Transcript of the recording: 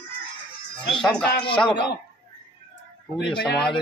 सबका, सबका, पूरे समाज।